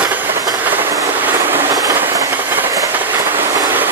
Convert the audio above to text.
(no speech)